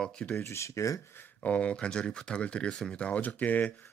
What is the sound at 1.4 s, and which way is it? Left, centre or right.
A man's voice, left.